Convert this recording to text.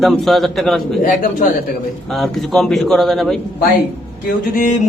একদম 6000 টাকা লাগবে। একদম 6000 টাকা ভাই। আর কিছু কম বেশি করা যায় না ভাই? ভাই কেউ যদি